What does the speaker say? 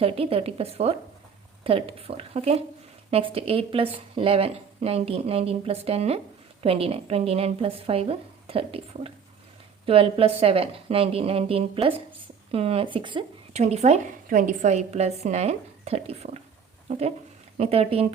30, 30 plus 4, 34. Okay, next 8 plus 11, 19, 19 plus 10, 29, 29 plus 5, 34. 12 plus 7, 19, 19 plus 6, 25, 25 plus 9, 34. Okay, ഇനി 13.